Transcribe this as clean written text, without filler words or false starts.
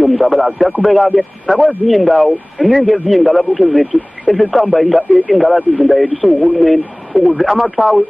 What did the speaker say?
Yomzabalazo siyaqhubeka-ke nakwezinye iy'ndawo, ziningi ezinye iy'ngqalabutho zethu esiqamba ingqalasizinda yethu siwuhulumeni ukuze amaqhawe.